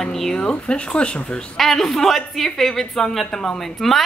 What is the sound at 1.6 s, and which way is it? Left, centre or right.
A woman's voice, centre.